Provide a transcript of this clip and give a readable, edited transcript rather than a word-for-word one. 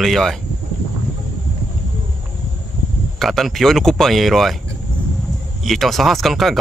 Ali, ó. Catando piolho no companheiro, ó. E estão só rascando com a.